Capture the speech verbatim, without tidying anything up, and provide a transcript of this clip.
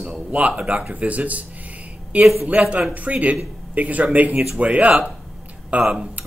And a lot of doctor visits. If left untreated, it can start making its way up. Um,